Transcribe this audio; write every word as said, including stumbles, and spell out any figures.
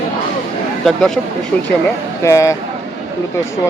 যাক দর্শক, শুনছি আমরা আহ, মূলত সোয়া।